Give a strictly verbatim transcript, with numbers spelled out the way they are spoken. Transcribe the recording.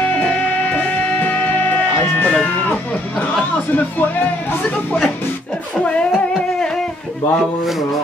Ay, se fue la ¡Ah, se me fue! ¡Se me fue! ¡Se fue! Vamos de nuevo.